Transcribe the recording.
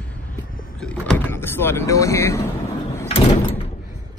Open up the sliding door here.